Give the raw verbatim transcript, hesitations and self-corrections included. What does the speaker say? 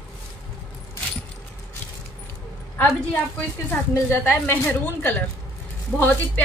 अब जी आपको इसके साथ मिल जाता है मेहरून कलर, बहुत ही।